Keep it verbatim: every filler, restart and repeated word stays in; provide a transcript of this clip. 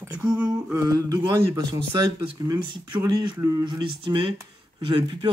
Du coup, euh, Dogoran, il est passé en side parce que même si Purrely, je le- je l'estimais, j'avais plus peur.